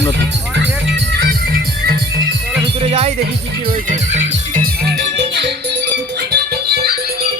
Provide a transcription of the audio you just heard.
চলো ভিতরে যাই, দেখি কি কি রয়েছে।